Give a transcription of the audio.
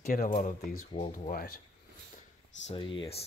Get a lot of these worldwide. So yes.